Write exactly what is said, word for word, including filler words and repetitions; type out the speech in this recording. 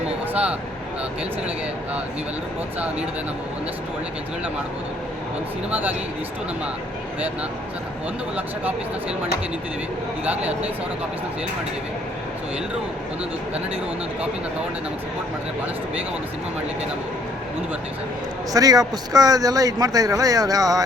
ನಮ್ಮ ಹೊಸ ಕೆಲಸಗಳಿಗೆ ನೀವೆಲ್ಲರೂ ಪ್ರೋತ್ಸಾಹ ನೀಡಿದ್ರೆ ನಾವು ಒಂದಷ್ಟು ಒಳ್ಳೆ ಕೆಲಸಗಳನ್ನ ಮಾಡ್ಬೋದು. ಒಂದು ಸಿನಿಮಾಗಾಗಿ ಇದಿಷ್ಟು ನಮ್ಮ ಪ್ರಯತ್ನ ಸರ್. ಒಂದು ಲಕ್ಷ ಕಾಪೀಸ್ನ ಸೇಲ್ ಮಾಡಲಿಕ್ಕೆ ನಿಂತಿದ್ದೀವಿ. ಈಗಾಗಲೇ ಹದಿನೈದು ಸಾವಿರ ಕಾಪೀಸ್ನ ಸೇಲ್ ಮಾಡಿದ್ದೀವಿ. ಸೊ ಎಲ್ಲರೂ ಒಂದೊಂದು ಕನ್ನಡಿಗರು ಒಂದೊಂದು ಕಾಪಿನ ತೊಗೊಂಡು ನಮಗೆ ಸಪೋರ್ಟ್ ಮಾಡಿದ್ರೆ ಭಾಳಷ್ಟು ಬೇಗ ಒಂದು ಸಿನಿಮಾ ಮಾಡಲಿಕ್ಕೆ ನಾವು ಮುಂದೆ ಬರ್ತೀವಿ ಸರ್. ಸರ್, ಈಗ ಪುಸ್ತಕ ಅದೆಲ್ಲ ಇದು ಮಾಡ್ತಾ ಇದ್ರಲ್ಲ.